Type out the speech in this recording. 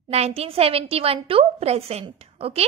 1971 to present. Okay.